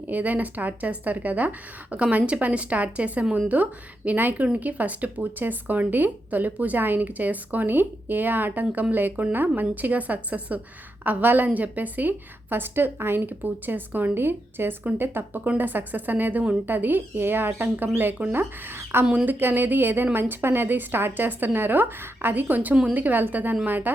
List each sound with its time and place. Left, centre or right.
0.1 s a woman's voice: right